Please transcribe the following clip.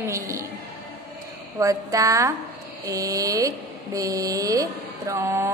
વત્તા 1, 2, 3.